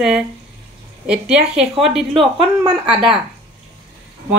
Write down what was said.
এতিয়া শেষত দি দিলোঁ অকণমান আদা।